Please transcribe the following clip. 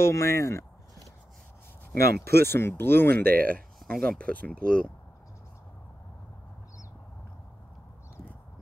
Man. I'm gonna put some blue in there. I'm gonna put some blue.